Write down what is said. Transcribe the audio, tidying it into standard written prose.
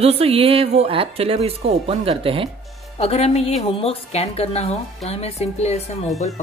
दोस्तों ये है वो ऐप, चलिए अभी इसको ओपन करते हैं। अगर हमें ये होमवर्क स्कैन करना हो तो हमें सिंपली ऐसे मोबाइल।